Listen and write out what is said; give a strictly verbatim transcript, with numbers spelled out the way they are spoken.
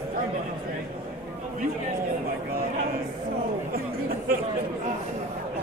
You, oh my god.